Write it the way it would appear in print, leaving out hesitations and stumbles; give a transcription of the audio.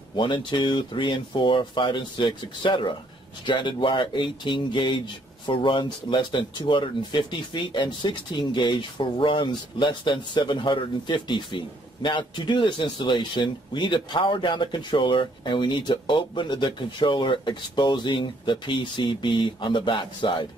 1 and 2, 3 and 4, 5 and 6, etc. Stranded wire 18 gauge for runs less than 250 feet and 16 gauge for runs less than 750 feet. Now, to do this installation, we need to power down the controller and we need to open the controller, exposing the PCB on the back side.